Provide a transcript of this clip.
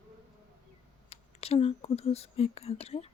ಚೆನ್ನಾಗಿ ಕುದಿಸ್ಬೇಕಾದ್ರೆ.